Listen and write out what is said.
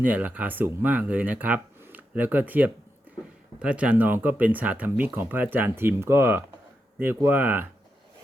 เนี่ยราคาสูงมากเลยนะครับ แล้วก็เทียบ พระอาจารย์นองก็เป็นสาธรรมิกของพระอาจารย์ทิมก็ เรียกว่า